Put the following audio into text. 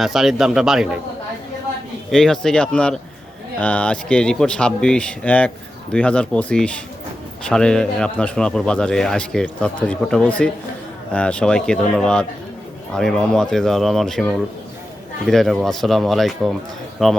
চালের দামটা বাড়ে নাই। এই হচ্ছে কি আপনার আজকে রিপোর্ট 26/1/2025 সালের আপনার সোনাপুর বাজারে আজকের তথ্য রিপোর্টটা বলছি। সবাইকে ধন্যবাদ। আমি মোহাম্মদ রেজা রহমান শিমুল বিদায় নেব। আসসালামু আলাইকুম।